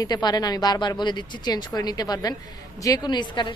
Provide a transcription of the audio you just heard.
নিতে পারেন। আমি বারবার বলে দিচ্ছি, চেঞ্জ করে নিতে পারবেন যে কোনো স্কার্টের।